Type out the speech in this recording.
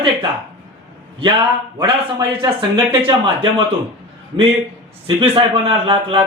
एकदा या वडार समाजाच्या संघटनेच्या माध्यमातून मी CP साहेबांना लाख लाख.